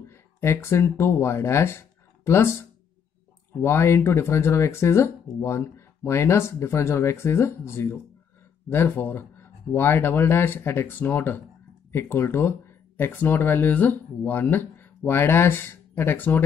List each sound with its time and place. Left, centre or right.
0.1 s speech: left
3.6 s speech: left